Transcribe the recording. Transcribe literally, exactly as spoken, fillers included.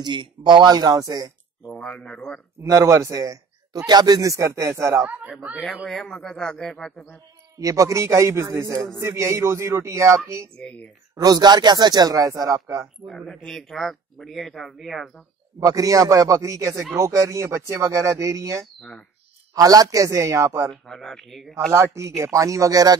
जी, बवाल गांव से। बवाल नरवर। नरवर से है। तो क्या बिजनेस करते हैं सर आप? ये बकरियां को है मका तो आगे पाते पर। ये बकरी का ही बिजनेस है, सिर्फ यही रोजी रोटी है आपकी? यही है। रोजगार कैसा चल रहा है सर आपका? ठीक ठाक, बढ़िया चल रही है हाल तो। बकरियां बकरी कैसे ग्रो कर रही हैं, बच्चे वगैरह दे रही हैं? हाँ। हालात कैसे हैं यहाँ पर? हालात ठीक है। हालात ठीक है। पानी वगैरह?